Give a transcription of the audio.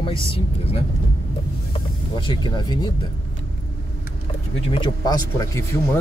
Mais simples, né? Eu achei aqui na avenida. Frequentemente eu passo por aqui filmando.